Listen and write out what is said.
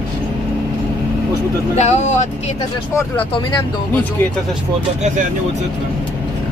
Most mutat meg. De ó, hát 2000-es fordulaton mi nem dolgozunk. Nincs 2000-es fordulat, 1850.